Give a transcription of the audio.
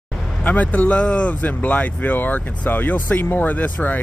I'm at the Love's in Blytheville, Arkansas. You'll see more of this right